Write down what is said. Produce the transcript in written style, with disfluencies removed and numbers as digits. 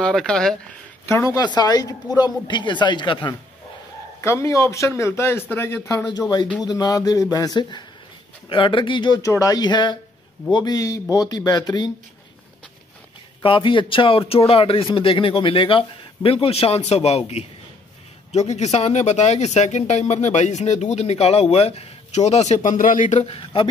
रखा है। थनों का साइज पूरा मुट्ठी के साइज का थन, कम ही ऑप्शन मिलता है इस तरह के थन जो भाई दूध ना दे भैंस। अडर की जो चौड़ाई है वो भी बहुत ही बेहतरीन, काफी अच्छा और चौड़ा अडर इसमें देखने को मिलेगा। बिल्कुल शांत स्वभाव की, जो कि किसान ने बताया कि सेकंड टाइमर ने भाई इसने दूध निकाला हुआ है 14 से 15 लीटर। अभी।